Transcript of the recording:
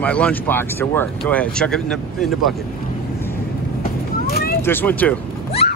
My lunchbox to work. Go ahead, chuck it in the bucket. This one too.